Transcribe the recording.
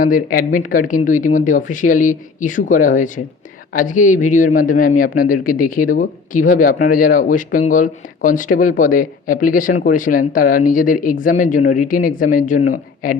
আপনাদের admit card কিন্তু ইতিমধ্যে অফিসিয়ালি ইস্যু করা হয়েছে। আজকে এই ভিডিওর মাধ্যমে আমি আপনাদেরকে দেখিয়ে দেবো কীভাবে আপনারা যারা ওয়েস্ট বেঙ্গল কনস্টেবল পদে অ্যাপ্লিকেশান করেছিলেন, তারা নিজেদের এক্সামের জন্য, রিটেন এক্সামের জন্য।